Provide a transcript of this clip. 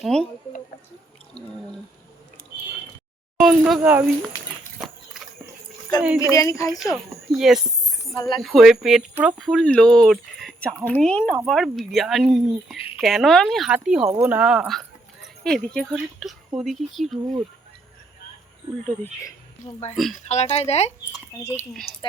হুম। বন্ধ খাবি। বিরিয়ানি খাইছো? ইয়েস। ভালো লাগছে? হয়ে পেট পুরো full load, chowmein আবার বিরিয়ানি, কেন আমি হাতি হব না? এদিকে করে একটু, ওদিকে কি রোদ, উল্টো দিকে। থালাটায় দেয় আমি।